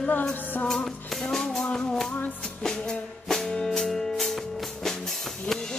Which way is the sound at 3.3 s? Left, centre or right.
Centre.